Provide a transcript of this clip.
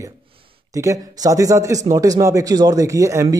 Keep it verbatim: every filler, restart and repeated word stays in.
ठीक है। साथ ही साथ इस नोटिस में आप एक चीज़ और देखिए, एम बी।